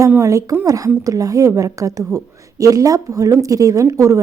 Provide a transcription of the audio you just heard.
அஸ்ஸலாமு அலைக்கும் வரஹ்மத்துல்லாஹி வபரகாத்துஹு. எல்லா புகழும் இறைவன் ஒருவன்.